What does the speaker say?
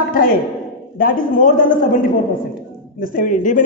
आहे, that is more than 74%.